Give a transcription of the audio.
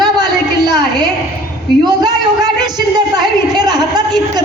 बालेकिल्ला आहे. योगायोगाने शिंदे साहेब इथे राहतात इतकं.